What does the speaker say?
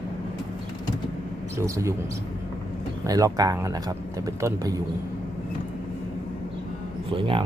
ดูพยุง ในล็อกกลางนะครับจะเป็นต้นพยุง สวยงาม